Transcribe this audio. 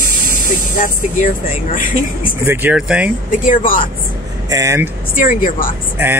That's the gear thing, right? The gear thing? The gearbox. And? Steering gearbox.